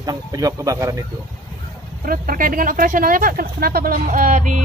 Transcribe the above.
Tentang penyebab kebakaran itu. Terus terkait dengan operasionalnya Pak, kenapa belum di